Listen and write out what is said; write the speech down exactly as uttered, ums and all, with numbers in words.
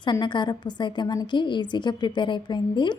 సన్న కారపూస అయితే మనకి ఈజీగా ప్రిపేర్ అయిపోయింది.